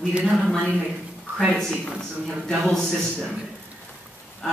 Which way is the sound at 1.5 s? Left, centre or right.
Centre.